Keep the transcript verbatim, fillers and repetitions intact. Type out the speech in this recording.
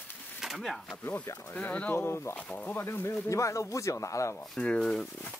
点不点？啊，不用点了，人一多都暖和了。我把这个没有，你把你的武警拿来嘛。是。